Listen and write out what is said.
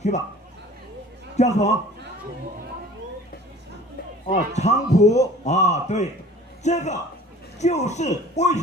去吧，叫什么？哦，菖蒲啊，对，这个就是为。